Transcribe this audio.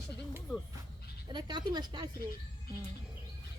সেদিন বুঝো। এটা কাতি মাস কাইছিল।